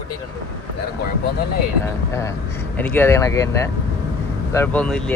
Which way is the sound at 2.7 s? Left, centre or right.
Centre.